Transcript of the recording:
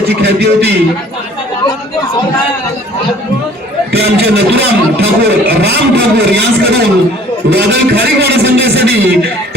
ख्याती होती ते आमचे नथुराम ठाकूर, राम ठाकूर यांच्याकडून वादळ खारीकवाडा संघासाठी.